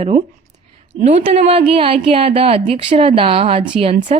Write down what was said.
ನೂತನವಾಗಿ ಆಯ್ಕೆಯಾದ ಅಧ್ಯಕ್ಷರಾದ ಹಾಜಿ ಅನ್ಸರ್.